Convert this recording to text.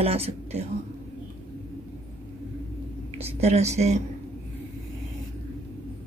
बना सकते हो इस तरह से।